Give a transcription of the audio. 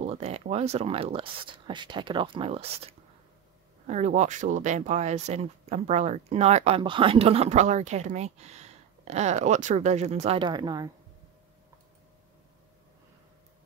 All of that. Why is it on my list? I should take it off my list. I already watched all the vampires and Umbrella. No, I'm behind on Umbrella Academy. What's Revisions? I don't know.